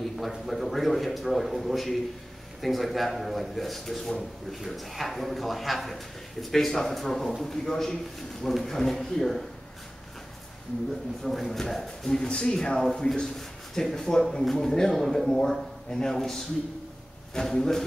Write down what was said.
Like a regular hip throw, like ogoshi, things like that, you're like this. This one, you're here. It's a half, what we call a half hip. It's based off a throw called ukigoshi, where we come in here and we lift and throw in like that. And you can see how if we just take the foot and we move it in a little bit more, and now we sweep as we lift.